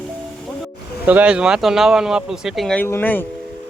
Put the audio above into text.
તો ગાઈઝ, વાં તો નાવાનું આપણું સેટિંગ આવ્યું નહીં.